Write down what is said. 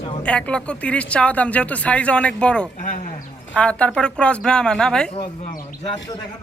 1,30,000 চাওয়া দাম, যেহেতু সাইজ অনেক বড়। হ্যাঁ হ্যাঁ হ্যাঁ। আর তারপরে ক্রস ব্রাহ্মা না ভাই? ক্রস ব্রাহ্মা, জাতটা দেখান।